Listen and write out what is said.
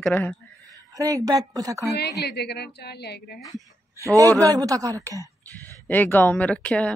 है। अरे एक बैग बता कहाँ? एक ले जाकर चार ले है। और एक बैग बता कहाँ रखा है? एक गांव में रखा है।